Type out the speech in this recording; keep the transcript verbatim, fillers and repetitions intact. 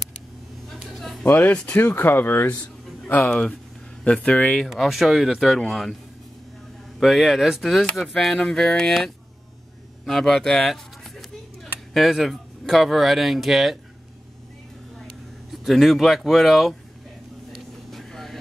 Well, there's two covers of the three. I'll show you the third one. But yeah, this, this is the Phantom variant. Not about that. Here's a cover I didn't get. The new Black Widow.